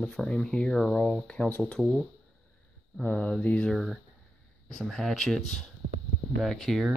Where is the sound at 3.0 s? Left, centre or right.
Left.